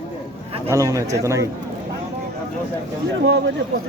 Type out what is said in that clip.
ভালো মনে হচ্ছে তো নাকি?